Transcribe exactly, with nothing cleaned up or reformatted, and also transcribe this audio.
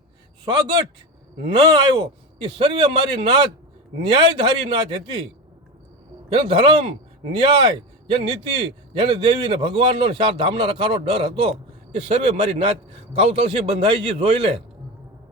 સ્વાગત ન આવ્યો. એ સર્વે મારી નાત ન્યાયધારી નાત હતી. જેને ધર્મ, ન્યાય, જે નીતિ, જેને દેવીને ભગવાનનો ચાર ધામના રખાનો ડર હતો, એ સર્વે મારી નાત કાળુ તલસી બંધાઈજી જોઈ લે.